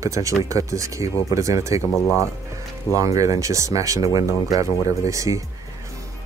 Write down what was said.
Potentially cut this cable, but it's going to take them a lot longer than just smashing the window and grabbing whatever they see.